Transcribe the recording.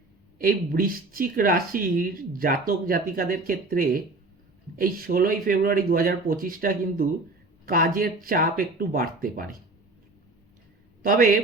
এই বৃশ্চিক রাশির জাতক জাতিকাদের ক্ষেত্রে এই 16ই ফেব্রুয়ারি 2025টা কিন্তু কাজের চাপ একটু বাড়তে পারে। তবে